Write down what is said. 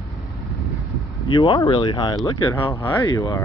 You are really high. Look at how high you are.